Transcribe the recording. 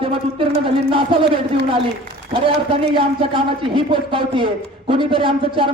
माध्यमात उत्तीर्ण झाली, नासाला भेट देऊन आली. खऱ्या अर्थाने या आमच्या कामाची ही पोचपावती आहे. कुणीतरी आमचं चार.